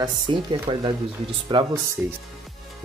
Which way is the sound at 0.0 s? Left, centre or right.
Centre.